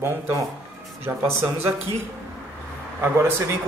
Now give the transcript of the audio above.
Bom, então, ó, já passamos aqui. Agora você vem com